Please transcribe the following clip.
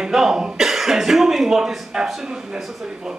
Ground, assuming what is absolutely necessary for